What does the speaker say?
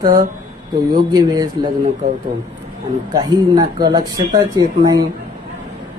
तो योग्य वेळेस लग्न करतो आणि काही ना लक्षातच येत नाही.